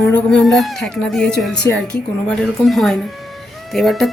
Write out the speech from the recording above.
রকমে আমরা ঠেকনা দিয়ে চলছি আর কি, কোনোবার এরকম হয় না। তো এবারটা।